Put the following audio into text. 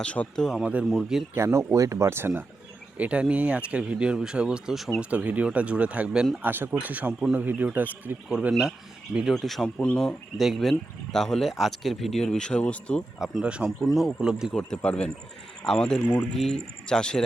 সত্ত্বেও আমাদের মুরগির কেন ওয়েট বাড়ছে না, এটা নিয়েই আজকের ভিডিওর বিষয়বস্তু। সমস্ত ভিডিওটা জুড়ে থাকবেন, আশা করছি সম্পূর্ণ ভিডিওটা স্কিপ করবেন না, ভিডিওটি সম্পূর্ণ দেখবেন, তাহলে আজকের ভিডিওর বিষয়বস্তু আপনারা সম্পূর্ণ উপলব্ধি করতে পারবেন। আমাদের মুরগি চাষের।